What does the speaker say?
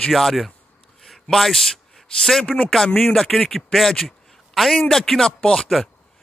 Diária, mas sempre no caminho daquele que pede, ainda aqui na porta.